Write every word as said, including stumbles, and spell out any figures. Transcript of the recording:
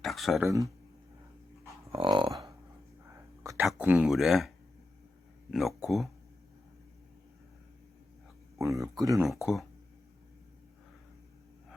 닭살은 어, 그 닭 국물에 넣고 오늘 끓여놓고.